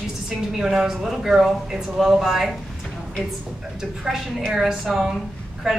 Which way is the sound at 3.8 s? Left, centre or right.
Centre.